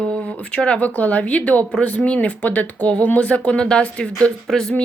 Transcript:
Вчора виклала відео про зміни в податковому законодавстві, про зміни.